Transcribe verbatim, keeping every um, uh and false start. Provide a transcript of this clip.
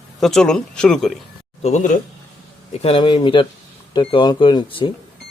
তো চলুন শুরু করি। তো বন্ধুরা, এখানে আমি মিটারটাকে অন করে নিচ্ছি।